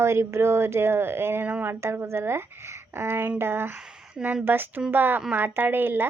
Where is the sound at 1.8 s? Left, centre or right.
Right.